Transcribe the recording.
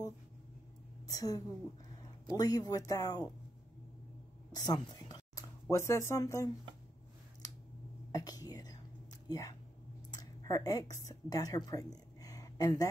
To leave without something. What's that something? A kid. Yeah. Her ex got her pregnant. And that